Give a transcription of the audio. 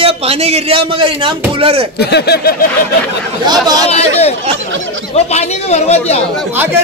ये पानी गिर रहा है मगर इनाम कूलर है। क्या बात है, वो पानी में भरवा दिया। आगे।